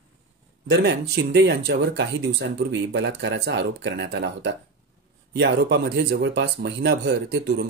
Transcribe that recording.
दरम्यान शिंदे यांच्यावर काही दिवसांपूर्वी बलात्काराचा आरोप करण्यात आला होता. या आरोपामध्ये जवळपास महिनाभर ते तुरुंगात.